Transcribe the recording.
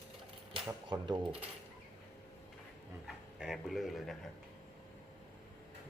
นะครับคอนโด แอร์เบลเลอร์เลยนะฮะ